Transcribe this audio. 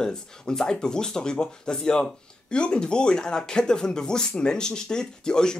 Und seid bewusst darüber, dass ihr irgendwo in einer Kette von bewussten Menschen steht, die Euch.